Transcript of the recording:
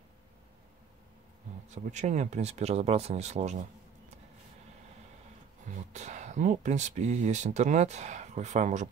Вот, с обучением, в принципе, разобраться несложно. Вот. Ну, в принципе, и есть интернет. К Wi-Fi можно.